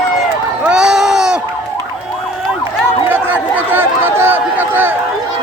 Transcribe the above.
ও, ঠিক আছে, ঠিক আছে, ঠিক আছে, ঠিক আছে।